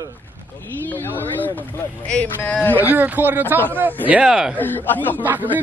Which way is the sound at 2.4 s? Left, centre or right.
Left.